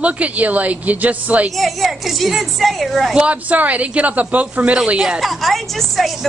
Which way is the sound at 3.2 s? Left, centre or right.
Centre.